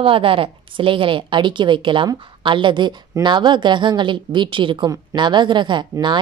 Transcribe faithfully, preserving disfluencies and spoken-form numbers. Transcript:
தசாவதார சிலைகளை அடுக்கி வைக்கலாம். அல்லது நவ கிரகங்களில் வீற்றிருக்கும் நவகிரக நாய.